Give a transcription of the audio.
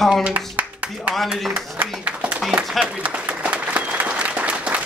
Tolerance, the honesty, the integrity.